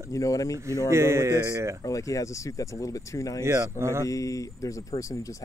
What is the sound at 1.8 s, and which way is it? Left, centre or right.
Speech, left.